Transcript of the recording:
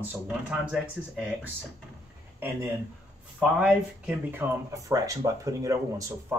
So 1 times x is x, and then 5 can become a fraction by putting it over 1. So 5.